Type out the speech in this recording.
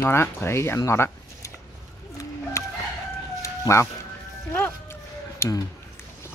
Ngon á, phải đấy ăn ngọt á. Ngọt không? Ừ.